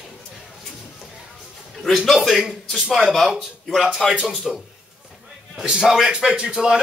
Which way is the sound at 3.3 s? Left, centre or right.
Centre.